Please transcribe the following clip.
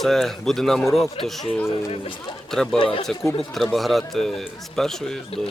Це буде нам урок, то що треба, це кубок, треба грати з першої до